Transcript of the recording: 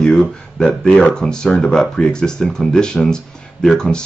You that they are concerned about pre-existing conditions. They're concerned.